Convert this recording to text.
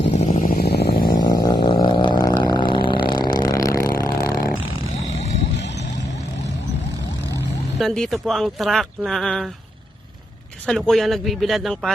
Nandito po ang truck na kasalukuyan nagbibilad ng